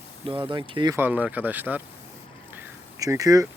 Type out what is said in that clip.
Doğadan keyif alın arkadaşlar. Çünkü